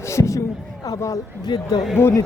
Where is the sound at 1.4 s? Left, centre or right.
Left.